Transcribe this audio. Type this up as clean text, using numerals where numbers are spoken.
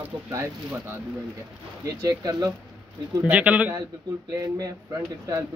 आपको प्राइस भी बता दूंगा इनके। ये चेक कर लो, बिल्कुल ये कलर बिल्कुल प्लेन में, फ्रंट स्टाइल।